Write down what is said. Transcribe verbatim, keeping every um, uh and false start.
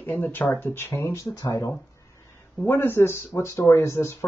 In the chart to change the title. What is this? What story is this?